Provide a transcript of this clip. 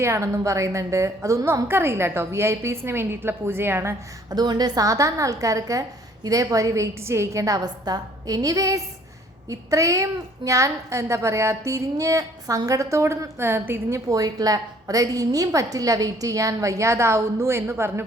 ആണെന്നും പറയുന്നുണ്ട്. അതൊന്നും നമുക്കറിയില്ല കേട്ടോ. VIPസിന് വേണ്ടിയിട്ടുള്ള പൂജയാണ്. അതുകൊണ്ട് സാധാരണ ആൾക്കാർക്ക് ഇതേപോലെ വെയിറ്റ് ചെയ്യിക്കേണ്ട അവസ്ഥ. എനിവേസ്, ഇത്രയും ഞാൻ എന്താ പറയുക, തിരിഞ്ഞ് സങ്കടത്തോട് തിരിഞ്ഞ് പോയിട്ടുള്ള, അതായത് ഇനിയും പറ്റില്ല വെയിറ്റ് ചെയ്യാൻ വയ്യാതാവുന്നു എന്ന് പറഞ്ഞ്.